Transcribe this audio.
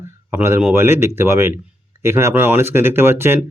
আপনাদের মোবাইলে দেখতে পাবেন। এখানে আপনারা অন স্ক্রিনে দেখতে পাচ্ছেন।